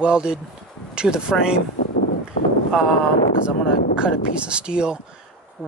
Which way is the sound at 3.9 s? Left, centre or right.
Centre.